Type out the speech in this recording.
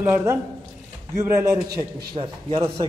Gübreleri çekmişler. Yarasa.